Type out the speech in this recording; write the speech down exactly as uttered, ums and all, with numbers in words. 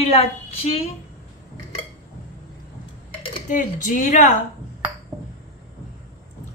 इलायची ते जीरा।